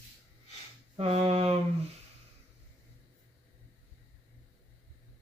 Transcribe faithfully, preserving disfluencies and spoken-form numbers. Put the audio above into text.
Um.